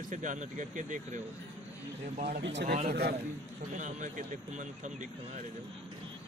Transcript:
से ध्यान हट गया, क्या देख रहे हो? ये बाल। ना मैं के देखो, मन थम दिखना रहे हो।